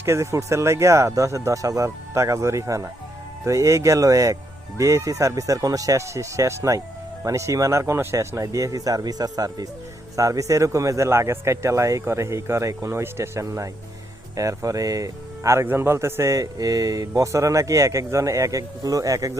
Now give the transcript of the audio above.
KG ফ্রুটসের লাগিয়া 10,000 টাকা জরিমানা। তো এই গেল এক। বিএফি সার্ভিসের কোনো শেষ শেষ নাই, মানে সীমানার কোনো শেষ নাই। বিএফি সার্ভিস আর সার্ভিস সার্ভিস এরকম যে লাগেজ কাটটালা এই করে হেই করে, কোনো স্টেশন নাই। এরপরে আরেকজন বলতেছে এই বছরে নাকি এক একজন এক এক।